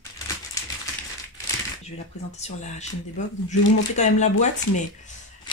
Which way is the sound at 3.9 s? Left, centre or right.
Left.